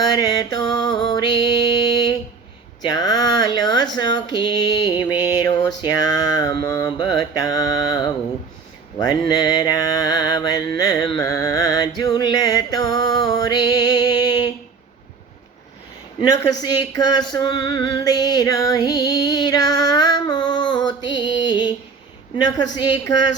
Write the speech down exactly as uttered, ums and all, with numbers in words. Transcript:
કરતો રે. ચાલ સખી મેરો શ્યામ બતાવું, વનરાવનમાં ઝૂલતો રે. નખ શિખ સુંદર હીરા મોતી, નખ શિખ.